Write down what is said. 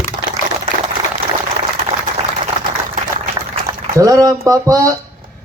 Jalaram Bapa.